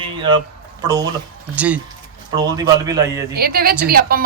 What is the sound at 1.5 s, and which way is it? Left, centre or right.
A man's voice, centre.